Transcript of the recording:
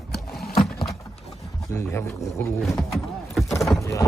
นี่ครับโอ้โหดู